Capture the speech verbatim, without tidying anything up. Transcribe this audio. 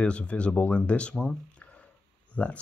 Is visible in this one. Let's